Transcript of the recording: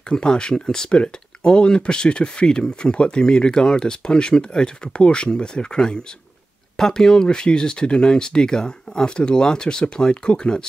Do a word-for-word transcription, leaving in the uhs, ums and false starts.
compassion and spirit, all in the pursuit of freedom from what they may regard as punishment out of proportion with their crimes. Papillon refuses to denounce Degas after the latter supplied coconuts.